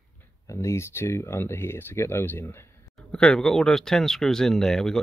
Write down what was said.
And these two under here, so get those in. Okay, we've got all those 10 screws in there. We've got